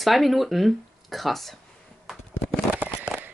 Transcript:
2 Minuten. Krass.